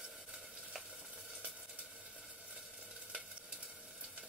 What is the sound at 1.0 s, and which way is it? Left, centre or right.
Sizzle, centre.